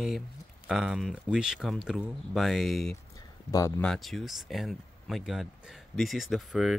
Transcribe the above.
Wish Come True by Bob Matthews, and my God, this is the first.